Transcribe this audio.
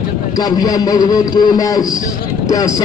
कब्जा मजबूत केलेला आहे त्या.